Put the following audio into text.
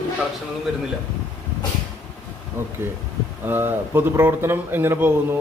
കളക്ഷനൊന്നും വരുന്നില്ല. ഓക്കെ. പൊതുപ്രവർത്തനം എങ്ങനെ പോകുന്നു?